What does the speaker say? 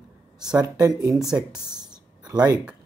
Certain insects like